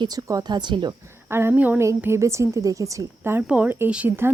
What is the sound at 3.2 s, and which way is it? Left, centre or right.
Speech, right.